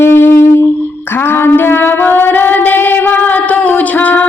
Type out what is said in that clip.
खांद्यावर देवा तुझ्या.